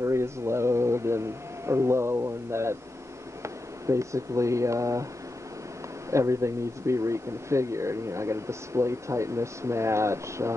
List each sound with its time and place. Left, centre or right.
0.0 s a sound: right
1.7 s speech: right
6.0 s speech: right